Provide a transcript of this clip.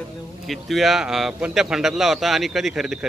कितव्या कोणत्या फंडातला होता आणि कधी खरेदी?